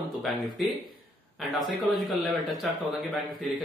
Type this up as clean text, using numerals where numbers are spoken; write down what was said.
ಬಂತು bank Nifty. And ಆ psychological level touch ಆಗ್ತಾ ಹೋದಂಗೆ ಬ್ಯಾಂಕ್ ನಿಫ್ಟಿ.